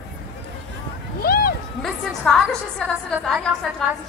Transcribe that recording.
Ein bisschen tragisch ist ja, dass wir das eigentlich auch seit 30